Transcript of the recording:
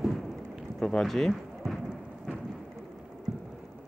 Prowadzi.